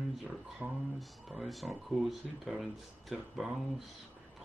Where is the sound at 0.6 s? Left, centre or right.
Centre.